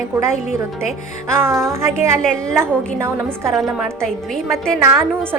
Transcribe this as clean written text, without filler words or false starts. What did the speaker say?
ಕೂಡ ಇಲ್ಲಿ ಇರುತ್ತೆ. ಹಾಗೆ ಅಲ್ಲೆಲ್ಲ ಹೋಗಿ ನಾವು ನಮಸ್ಕಾರವನ್ನು ಮಾಡ್ತಾ ಇದ್ವಿ. ಮತ್ತು ನಾನು ಸ್ವಲ್ಪ.